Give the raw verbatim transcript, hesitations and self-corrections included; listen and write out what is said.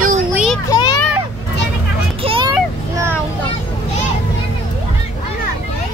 Do we care? Care? No, no.